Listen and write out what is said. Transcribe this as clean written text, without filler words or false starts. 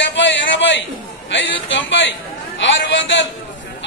70, 80, 5, 90, 600.